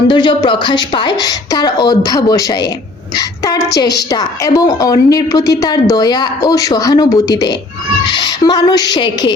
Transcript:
সৌন্দর্য প্রকাশ পায় তার অধ্যবসায়ে, তার চেষ্টা এবং অন্যের প্রতি তার দয়া ও সহানুভূতিতে। মানুষ শেখে।